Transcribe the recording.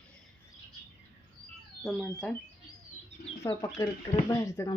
माणसा स्वयंपाक करत करत बाहेरचं काम.